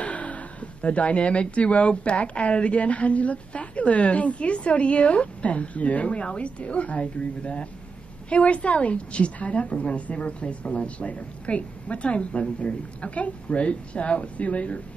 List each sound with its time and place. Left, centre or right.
0.0 s speech: left